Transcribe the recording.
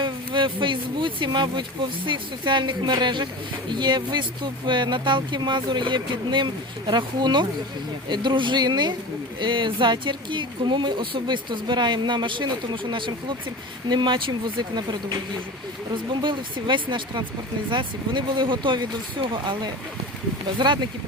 В Фейсбуці, мабуть, по всіх соціальних мережах є виступ Наталки Мазур, є під ним рахунок дружини Затірки, кому ми особисто збираємо на машину, тому що нашим хлопцям нема чим возити на передову їжу. Розбомбили весь наш транспортний засіб. Вони були готові до всього, але зрадники.